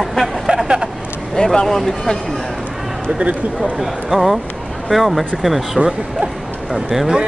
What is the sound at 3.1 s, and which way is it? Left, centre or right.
Speech, right.